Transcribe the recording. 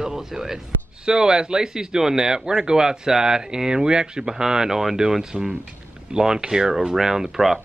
To us. So as Lacey's doing that, we're gonna go outside, and we're actually behind on doing some lawn care around the property.